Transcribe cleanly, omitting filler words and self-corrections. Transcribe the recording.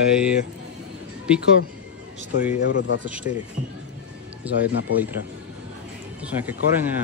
Aj Piko stojí euro 24 za 1,5 litra. To sú nejaké korene.